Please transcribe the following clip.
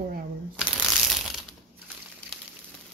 4 hours.